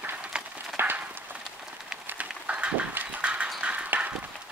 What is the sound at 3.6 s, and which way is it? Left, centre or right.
Clip-clop, right.